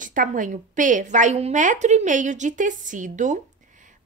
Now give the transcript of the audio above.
Tamanho P, vai 1,5 metro de tecido.